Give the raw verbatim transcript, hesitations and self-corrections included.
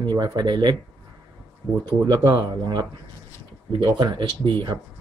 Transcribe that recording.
มี Wi-Fi Direct Bluetooth แล้วก็รองรับ วิดีโอขนาด HD ครับ